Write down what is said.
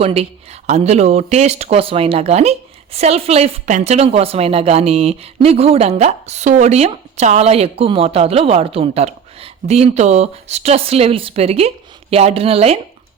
అందులో టేస్ట్ కోసమైనా కానీ, సెల్ఫ్ లైఫ్ పెంచడం కోసమైనా కానీ నిగూఢంగా సోడియం చాలా ఎక్కువ మోతాదులో వాడుతూ ఉంటారు. దీంతో స్ట్రెస్ లెవెల్స్ పెరిగి యాడ్రినలైన్,